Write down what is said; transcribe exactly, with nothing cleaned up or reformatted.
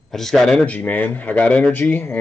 I just got energy, man. I got energy.